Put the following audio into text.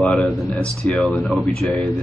Then STL, then OBJ,